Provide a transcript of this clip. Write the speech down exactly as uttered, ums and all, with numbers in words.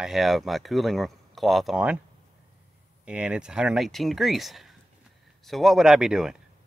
I have my cooling cloth on, and it's a hundred nineteen degrees. So what would I be doing?